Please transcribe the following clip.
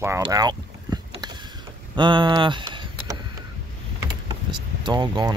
Plowed out. This doggone